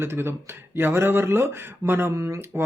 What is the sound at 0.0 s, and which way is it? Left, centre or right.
Speech, right.